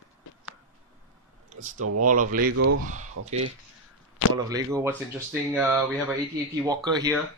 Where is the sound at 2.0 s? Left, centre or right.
Right.